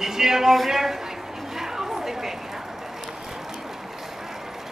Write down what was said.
ATM over here? I don't think they have any.